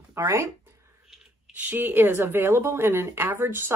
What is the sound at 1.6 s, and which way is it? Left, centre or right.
Speech, right.